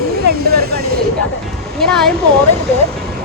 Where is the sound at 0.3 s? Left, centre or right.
Right.